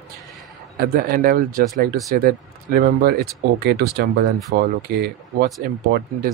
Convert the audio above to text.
At the end, I will just like to say that remember, it's okay to stumble and fall, okay? What's important is